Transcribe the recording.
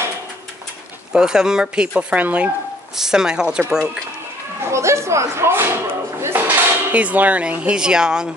Both of them are people friendly. Semi-halter broke. Well, this one's halter broke. He's learning. He's young.